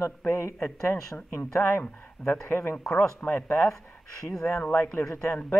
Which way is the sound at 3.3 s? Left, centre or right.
Left.